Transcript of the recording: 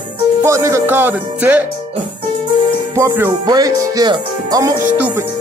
Fuck nigga call the tech. Pump your brakes, yeah. I'm a stupid.